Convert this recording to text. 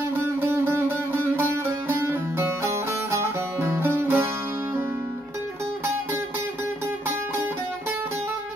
(no speech)